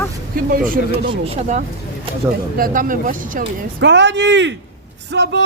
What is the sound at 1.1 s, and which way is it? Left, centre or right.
Speech, right.